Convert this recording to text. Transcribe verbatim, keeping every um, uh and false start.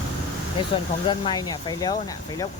ในส่วนของเรือนไม้เนี่ยไฟเลี้ยวเนี่ยไฟเลี้ยว